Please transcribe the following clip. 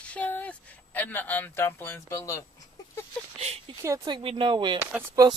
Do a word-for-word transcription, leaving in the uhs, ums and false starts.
And the um dumplings, but look, you can't take me nowhere. I'm supposed